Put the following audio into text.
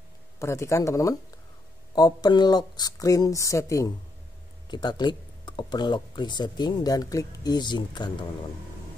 Perhatikan teman-teman, open lock screen setting. Kita klik open lock screen setting dan klik izinkan teman-teman.